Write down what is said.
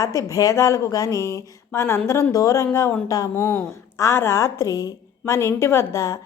జాతి భేదాలకు కానీ మనందరం దూరంగా ఉంటాము. ఆ రాత్రి మన ఇంటి వద్ద.